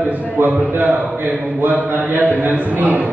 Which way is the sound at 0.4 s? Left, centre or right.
Right.